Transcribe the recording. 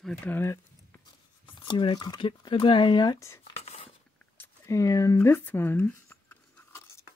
I thought I'd see what I could get for that. And this one.